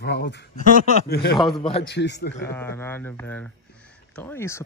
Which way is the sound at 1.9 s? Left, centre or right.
Left.